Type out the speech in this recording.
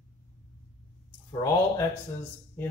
For all x's in